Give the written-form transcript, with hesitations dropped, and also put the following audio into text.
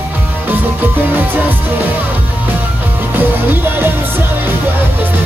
Desde que te marchaste y que la vida ya no sabe igual. Desde